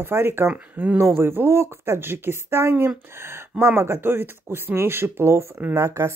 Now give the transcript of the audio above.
Сафарика новый влог в Таджикистане. Мама готовит вкуснейший плов на костре.